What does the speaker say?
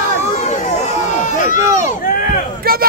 Come